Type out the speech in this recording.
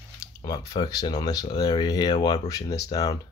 I might be focusing on this little area here while brushing this down.